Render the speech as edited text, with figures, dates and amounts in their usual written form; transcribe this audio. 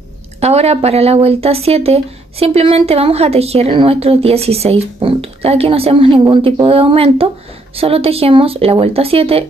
Ahora para la vuelta 7 simplemente vamos a tejer nuestros 16 puntos. Aquí no hacemos ningún tipo de aumento, solo tejemos la vuelta 7.